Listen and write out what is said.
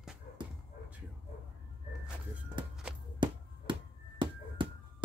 2. 됐습니다.